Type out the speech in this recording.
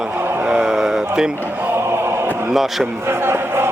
Тим нашим.